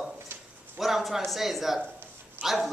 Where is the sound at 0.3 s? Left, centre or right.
Right.